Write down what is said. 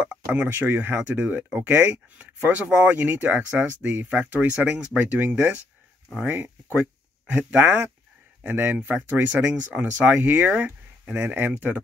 I'm going to show you how to do it, okay? First of all, you need to access the factory settings by doing this. All right, quick hit that, and then factory settings on the side here, and then enter the